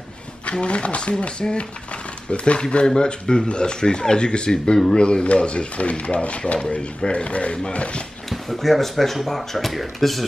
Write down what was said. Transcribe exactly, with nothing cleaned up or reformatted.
You wanna see what's in it? But thank you very much. Boo loves freeze. As you can see, Boo really loves his freeze-dried strawberries very, very much. Look, we have a special box right here. This is